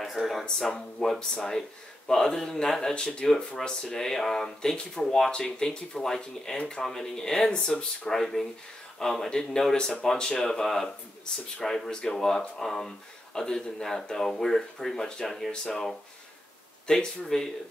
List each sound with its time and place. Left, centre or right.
0.0 s speech: centre
0.7 s speech: centre
2.9 s speech: left
3.3 s speech: centre
6.5 s speech: left
6.8 s speech: centre
16.9 s speech: centre